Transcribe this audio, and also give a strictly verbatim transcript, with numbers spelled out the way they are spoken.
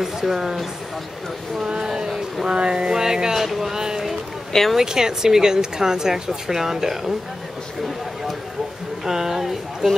To us. Why? Why? Why, God, why? And we can't seem to get in contact with Fernando. Um, the